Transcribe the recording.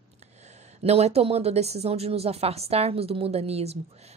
Não é tomando a decisão de nos afastarmos do mundanismo,